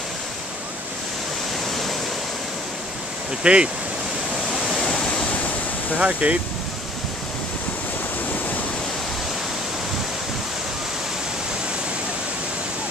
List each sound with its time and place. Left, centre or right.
3.4 s speech: right
5.9 s speech: right